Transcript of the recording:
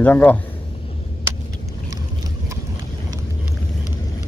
Jangka.